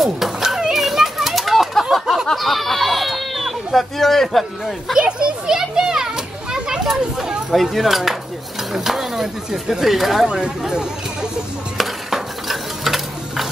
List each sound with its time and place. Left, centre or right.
0.0 s dog: centre
0.8 s a sound: centre
2.3 s speech: centre
4.9 s a child's voice: right
5.6 s children playing: centre
7.5 s speech: centre
10.2 s speech: centre
11.8 s a sound: centre